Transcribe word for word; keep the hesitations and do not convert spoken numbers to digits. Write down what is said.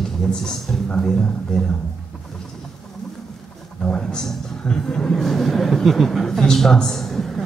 Jetzt ist Primavera Verão. Richtig? No accent. Viel Spaß!